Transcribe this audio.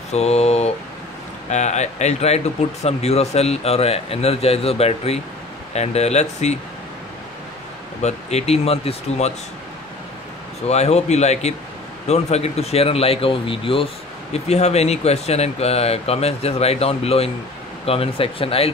So I'll try to put some Duracell or Energizer battery, and let's see. But 18 months is too much. So I hope you like it. Don't forget to share and like our videos. If you have any question and comments, just write down below in comment section. I'll